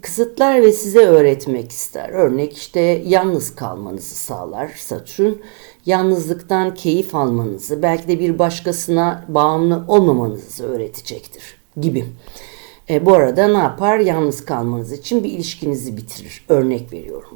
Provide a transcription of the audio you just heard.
Kısıtlar ve size öğretmek ister. Örnek işte yalnız kalmanızı sağlar Satürn. Yalnızlıktan keyif almanızı, belki de bir başkasına bağımlı olmamanızı öğretecektir gibi. Bu arada ne yapar? Yalnız kalmanız için bir ilişkinizi bitirir. Örnek veriyorum.